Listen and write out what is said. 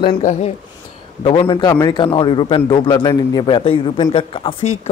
Line का है। Dobermann का अमेरिकन और यूरोपियन दो ब्लड लाइन इंडिया पे आता है। यूरोपियन का काफ़ी।